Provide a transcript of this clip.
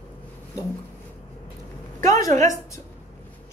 Donc, quand je reste